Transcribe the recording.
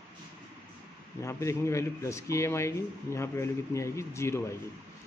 यहाँ पे देखेंगे वैल्यू प्लस की एम आएगी, यहाँ पे वैल्यू कितनी आएगी, 0 आएगी।